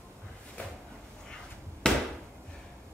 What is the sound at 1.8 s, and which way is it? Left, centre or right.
Chop, centre.